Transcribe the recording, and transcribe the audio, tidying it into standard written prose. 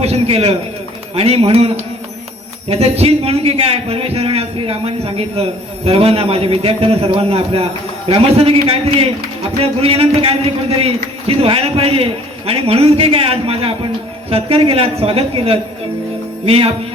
पोषण केलं आणि म्हणून त्याचं चीज म्हणून की काय परमेश्वराने आज श्रीरामांनी सांगितलं सर्वांना, माझ्या विद्यार्थ्यांना, सर्वांना, आपल्या ग्रामस्थांना की काहीतरी आपल्या गुरुजनांचं काहीतरी कोणतरी चीज व्हायला पाहिजे. आणि म्हणून की काय आज माझा आपण सत्कार केलात, स्वागत केलं. मी.